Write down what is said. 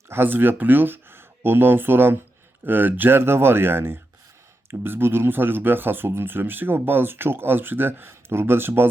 Hazf yapılıyor. Ondan sonra cer de var yani. Biz bu durumun sadece rubaya has olduğunu söylemiştik ama bazı çok az bir şekilde ruba dışı bazı.